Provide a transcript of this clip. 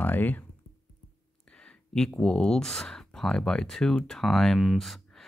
Equals pi by 2 times